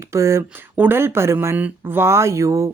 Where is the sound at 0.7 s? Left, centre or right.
Right.